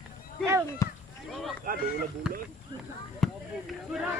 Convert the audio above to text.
Aduh, bola.